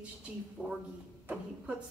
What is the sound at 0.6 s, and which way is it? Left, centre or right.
Speech, centre.